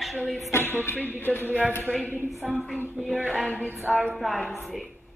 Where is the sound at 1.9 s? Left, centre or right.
Right.